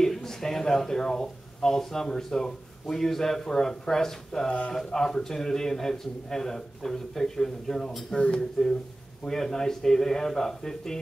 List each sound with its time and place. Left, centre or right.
0.0 s speech: centre
4.5 s speech: left
4.7 s speech: centre